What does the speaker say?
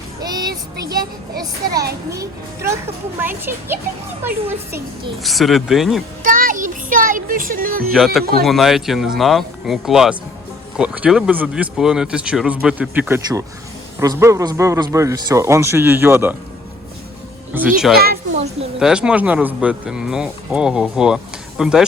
Стає середній, трохи поменше і такий малюсенький. Всередині? Та, і все, і більше не Я такого навіть і не знав. Ну, клас. Хотіли би за 2,5 тисячі розбити Пікачу. Розбив, розбив, розбив і все. Он ще є Йода. Звичайно. Її теж можна розбити. Теж можна розбити? Ну, ого-го. Пам'ятаєш,